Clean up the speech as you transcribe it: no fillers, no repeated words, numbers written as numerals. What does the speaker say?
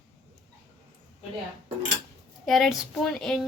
2 spoon ಎಣ್ಣೆ.